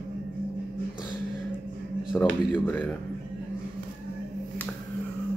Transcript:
Sarà un video breve.